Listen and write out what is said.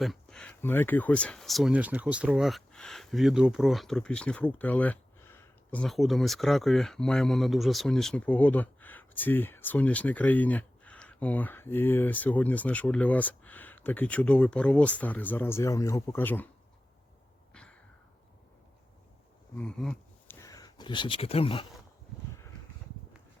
На якихось сонячних островах відео про тропічні фрукти, але знаходимось в Кракові, маємо не дуже сонячну погоду в цій сонячній країні. О, і сьогодні знайшов для вас такий чудовий паровоз старий. Зараз я вам його покажу. Угу. Трішечки темно.